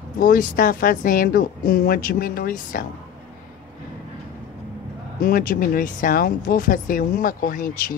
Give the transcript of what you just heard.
Vou estar fazendo uma diminuição. Uma diminuição, vou fazer uma correntinha.